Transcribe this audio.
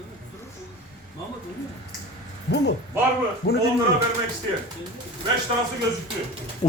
Bu mu? Var mı? 10 lira Bunu bilmiyorum. vermek isteyen. 5 lirası gözüktü.